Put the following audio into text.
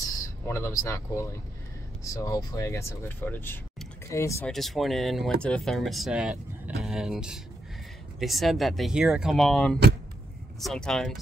One of them's not cooling. So hopefully I get some good footage. Okay, so I just went in, went to the thermostat, and they said that they hear it come on sometimes.